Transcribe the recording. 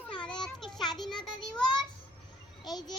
আমাদের আজকে স্বাধীনতা দিবস। এই যে।